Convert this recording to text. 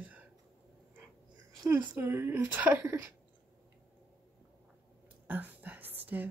So sorry, I'm tired. A festive.